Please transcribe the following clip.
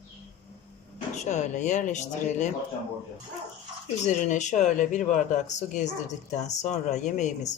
Şöyle yerleştirelim. Üzerine şöyle bir bardak su gezdirdikten sonra yemeğimiz